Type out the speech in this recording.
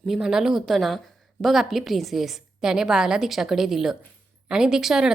मी म्हणालो होतो ना, बघ आपली प्रिन्सेस. त्याने बाळाला दीक्षाकडे दिलं आणि दीक्षा.